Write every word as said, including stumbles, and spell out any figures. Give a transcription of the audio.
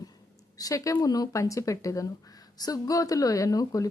షెకెమును పంచిపెట్టెదను, సుగ్గోతు లోయను కొలి.